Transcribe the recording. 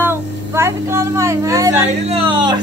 Vai ficando mais velho. Esse aí não.